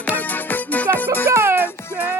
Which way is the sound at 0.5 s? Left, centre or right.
Left.